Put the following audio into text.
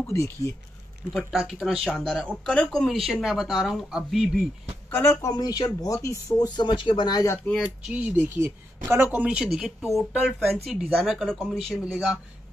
देखिए दुपट्टा कितना शानदार है। और कलर कॉम्बिनेशन मैं बता रहा हूँ, अभी भी कलर कॉम्बिनेशन बहुत ही सोच समझ के बनाए जाते हैं। चीज देखिए, कलर कॉम्बिनेशन देखिए, total fancy designer colour combination मिलेगा।